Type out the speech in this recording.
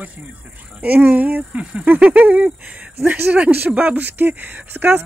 80, что ли? Нет. Знаешь, раньше бабушки сказку.